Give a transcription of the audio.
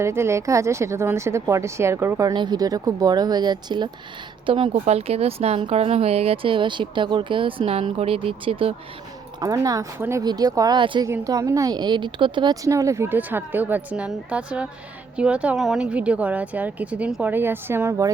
লেখা আছে সেটা তোমাদের সাথে পরে শেয়ার করবো, কারণ এই ভিডিওটা খুব বড় হয়ে যাচ্ছিলো। তো আমার গোপালকে তো স্নান করানো হয়ে গেছে, এবার শিব ঠাকুরকেও স্নান করিয়ে দিচ্ছি। তো আমার না ফোনে ভিডিও করা আছে, কিন্তু আমি না এডিট করতে পারছি না বলে ভিডিও ছাড়তেও পারছি না। তাছাড়া কী বলতো, আমার অনেক ভিডিও করা আছে, আর কিছুদিন পরেই আসছে আমার বরের।